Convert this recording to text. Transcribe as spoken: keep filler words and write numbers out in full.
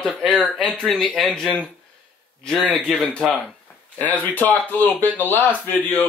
Of air entering the engine during a given time. And as we talked a little bit in the last video,